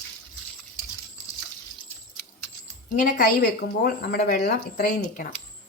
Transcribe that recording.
ഇങ്ങനെ കൈ വെക്കുമ്പോൾ നമ്മുടെ വെള്ളം ഇത്രയും നിൽക്കണം.